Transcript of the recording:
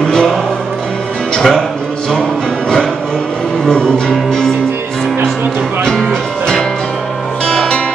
Love travels on the gravel road. C'était super chouette de parler.